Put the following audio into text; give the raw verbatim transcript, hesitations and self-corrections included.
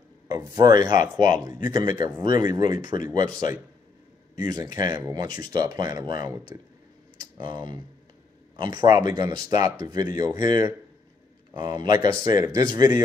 of very high quality. You can make a really, really pretty website using Canva once you start playing around with it. Um, I'm probably gonna stop the video here. Um, like I said, if this video